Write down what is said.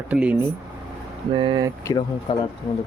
একটা নিয়ে নিই, মানে কীরকম কালার তোমাদের।